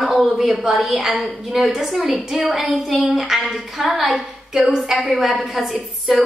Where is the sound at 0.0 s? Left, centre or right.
Centre.